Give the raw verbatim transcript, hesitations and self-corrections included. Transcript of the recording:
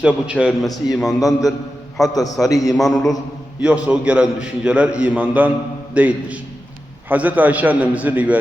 İşte bu çevirmesi imandandır. Hatta sarih iman olur. Yoksa o gelen düşünceler imandan değildir. Hazreti Ayşe annemizin rivayeti.